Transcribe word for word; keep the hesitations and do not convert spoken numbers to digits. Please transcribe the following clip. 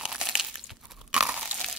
(no speech)